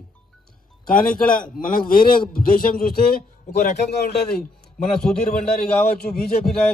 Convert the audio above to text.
కానీ ఇక్కడ మనకు వేరే దేశం చూస్తే ఒక రకంగా ఉంటుంది. మన సుధీర్ భండారి కావచ్చు, బీజేపీ.